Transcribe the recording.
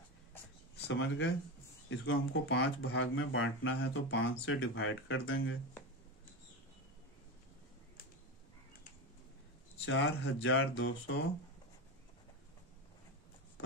समझ गए? इसको हमको 5 भाग में बांटना है तो 5 से डिवाइड कर देंगे। 4200।